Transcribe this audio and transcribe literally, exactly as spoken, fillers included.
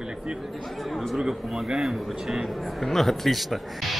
Коллектив, друг другу помогаем, выручаем. Ну, отлично.